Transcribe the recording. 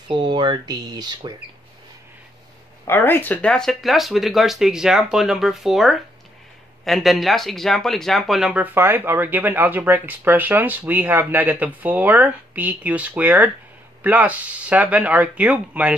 4d squared. Alright, so that's it, class, with regards to example number 4. And then last example, example number 5, our given algebraic expressions, we have negative 4 pq squared plus 7r cubed minus